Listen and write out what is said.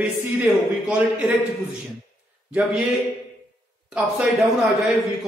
सीधे हो, we call it erect position. जब ये अपसाइड डाउन आ जाए, we